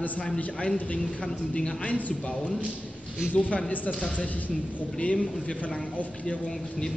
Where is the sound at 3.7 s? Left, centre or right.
Left.